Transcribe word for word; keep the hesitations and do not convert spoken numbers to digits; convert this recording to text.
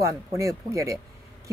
본회의 표결에.